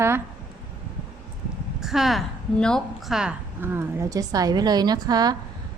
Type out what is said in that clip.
ค่ะ นกค่ะเราจะใส่ไว้เลยนะคะ